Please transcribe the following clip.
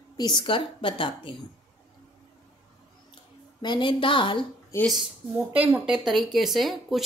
पीसकर बताती हूँ। मैंने दाल इस मोटे मोटे तरीके से कुछ।